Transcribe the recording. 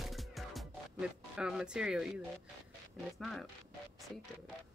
material either, and it's not see-through.